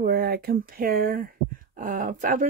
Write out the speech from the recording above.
Where I compare fabric.